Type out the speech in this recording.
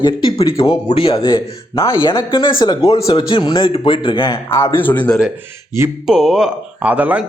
எட்டி பிடிக்கவோ முடியாது. நான் எனக்குன்னு சில கோல்ஸை வச்சு முன்னேறிட்டு போயிட்டு இருக்கேன் அப்படின்னு சொல்லியிருந்தாரு. இப்போ அதெல்லாம்